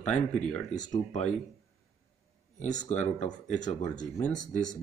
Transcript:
Time period is 2 pi is square root of h over g, means this.